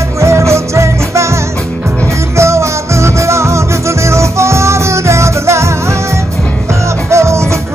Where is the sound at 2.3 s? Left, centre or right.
Right.